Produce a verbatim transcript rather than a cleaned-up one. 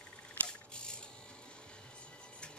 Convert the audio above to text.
(no speech)